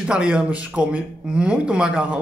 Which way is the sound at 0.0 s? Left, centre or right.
Centre.